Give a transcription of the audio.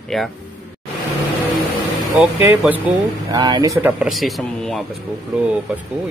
Ya. Oke bosku, nah ini sudah bersih semua bosku. Loh bosku,